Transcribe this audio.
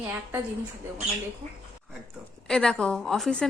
একটা জিনিসও দেবো না, দেখো। একদম। এ দেখো অফিসে।